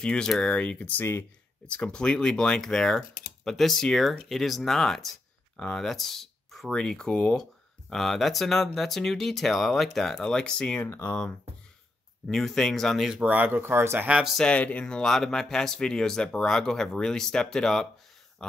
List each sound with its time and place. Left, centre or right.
0.0 s speech: centre
0.8 s speech: left
1.7 s speech: centre
10.8 s speech: left
12.3 s speech: centre
13.2 s speech: right
13.6 s speech: right
14.4 s speech: centre
15.0 s speech: centre